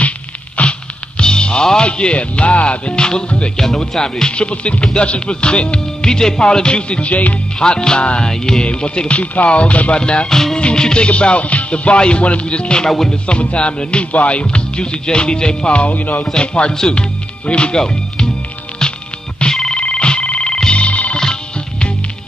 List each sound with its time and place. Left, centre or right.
0.6 s music: left
3.5 s speech: centre
4.5 s music: left
7.5 s music: left
8.3 s speech: centre
8.6 s music: left
15.7 s music: left
16.3 s music: left
16.7 s speech: centre
17.5 s music: left
19.4 s telephone bell ringing: centre
19.8 s music: left